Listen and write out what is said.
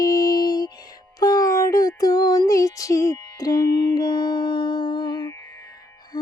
పాడుతోంది చిత్రంగా.